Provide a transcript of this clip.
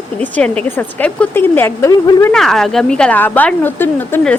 Please চ্যানেলটাকে subscribe করতে কিন্তু একদমই ভুলবে না। আর আগামীকাল আবার নতুন নতুন।